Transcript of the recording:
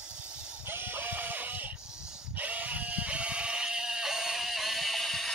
(no speech)